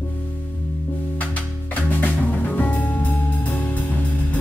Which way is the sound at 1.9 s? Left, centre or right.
Left.